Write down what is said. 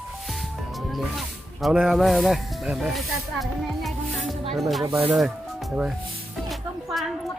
เอาเลยเอาเลยเอาเลยมามา จัดให้แม่แม่ทำงานสบาย สบายสบายเลยใช่ไหม ต้องฟางต้อง